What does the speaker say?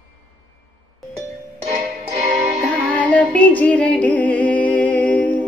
ಕಾಲ ಪಿಜಿರಡು.